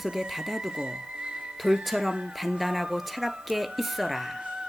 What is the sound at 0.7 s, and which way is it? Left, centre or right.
Speech, right.